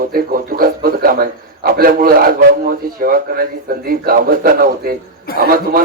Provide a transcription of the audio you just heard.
होते, कौतुकास्पद काम आहे. आपल्यामुळं आज बाळूमामाची सेवा करण्याची संधी ग्रामस्थांना होते. आम्हा तुम्हाला.